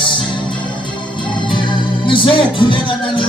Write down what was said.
Ngizokhuleka naleyo.